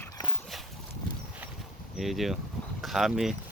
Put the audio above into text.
이게 지금 감이.